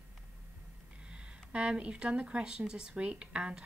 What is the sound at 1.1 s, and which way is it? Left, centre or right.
Speech, centre.